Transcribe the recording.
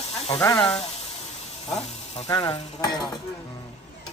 好看啊！啊？好看啊！好看啊！嗯。